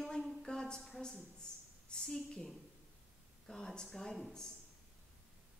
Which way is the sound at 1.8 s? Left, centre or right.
Centre.